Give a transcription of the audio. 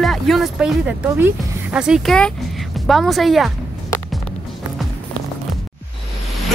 Y un Spidey de Toby. Así que vamos allá.